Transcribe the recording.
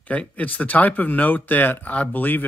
Okay, it's the type of note that I believe